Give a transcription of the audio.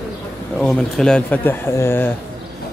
ومن خلال فتح.